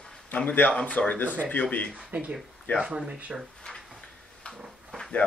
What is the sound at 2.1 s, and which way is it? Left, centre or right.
Speech, right.